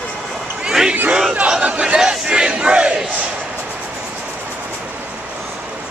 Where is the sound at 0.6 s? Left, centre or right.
Centre.